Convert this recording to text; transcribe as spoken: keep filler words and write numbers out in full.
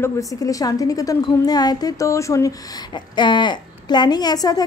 लोग बेसिकली शांति निकेतन घूमने आए थे, तो शनि प्लानिंग ऐसा था।